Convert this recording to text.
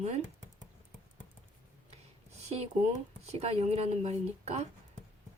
0은 C고 C가 0이라는 말이니까.